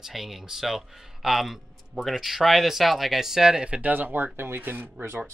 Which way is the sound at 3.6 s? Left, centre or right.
Right.